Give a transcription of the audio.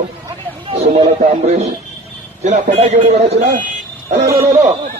ಸುಮಲತಾ ಅಂಬರೀಶ್. ಚಿನ್ನ, ಪಟಾಕಿ ಹೊಡಿಬೇಡ ಚಿನ್ನ. Hello hello hello.